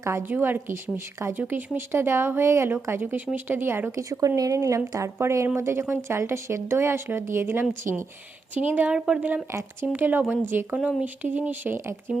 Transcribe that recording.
কাজু আর কিশমিশ। কাজু কিশমিশটা দেওয়া হয়ে গেল। কাজু কিশমিশটা দিয়ে আরও কিছুক্ষণ নেড়ে নিলাম। তারপরে এর মধ্যে যখন চালটা সেদ্ধ হয়ে আসলো, দিয়ে দিলাম চিনি। চিনি দেওয়ার পর দিলাম এক চিমটে লবণ। যে কোনো মিষ্টি জিনিসেই এক চিমটে।